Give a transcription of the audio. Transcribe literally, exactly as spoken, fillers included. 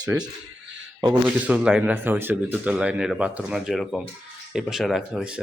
Switch, ওগুলো কিছু line রাখা হয়েছে, বিদ্যুতের লাইন, এটা বাথরুমের যেরকম এই পাশে রাখা হয়েছে।